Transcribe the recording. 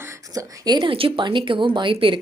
ஏதாச்சும் பண்ணிக்கவும் வாய்ப்பு இருக்கு.